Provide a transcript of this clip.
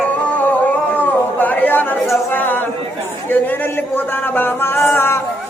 భార్య నరసవ్వ, నేను వెళ్ళిపోతానా బామా.